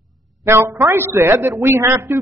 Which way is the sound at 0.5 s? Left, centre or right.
Right.